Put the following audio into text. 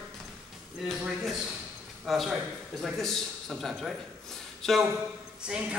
Is like this. Sorry, is like this sometimes, right? So, same